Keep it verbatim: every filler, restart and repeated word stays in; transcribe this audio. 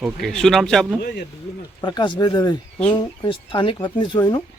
Okay, શું નામ છે આપનું? પ્રકાશભાઈ દવે. હું અહીં સ્થાનિક વતની છું અહીંનું.